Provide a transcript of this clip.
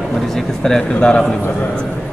मनीष जी, किस तरह का किरदार आप निभा रहे हैं?